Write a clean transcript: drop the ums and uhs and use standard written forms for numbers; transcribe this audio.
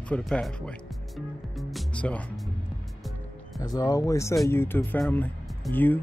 For the pathway. So, as I always say, YouTube family, you